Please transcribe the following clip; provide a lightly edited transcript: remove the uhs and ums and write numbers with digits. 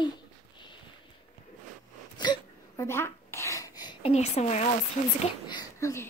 We're back. And you're somewhere else once again. Okay.